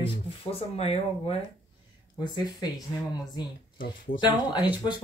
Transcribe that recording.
Por força maior agora, você fez, né, mamozinho? Então, a gente pôs.